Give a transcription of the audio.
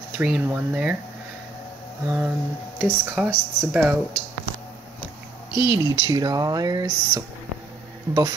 3-in-1 there. This costs about $82.